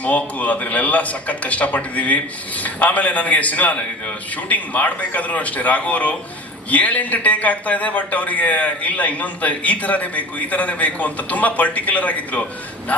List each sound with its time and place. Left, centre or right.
0.0 s a man's voice: left